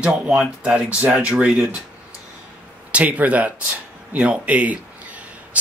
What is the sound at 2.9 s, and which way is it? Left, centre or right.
Speech, centre.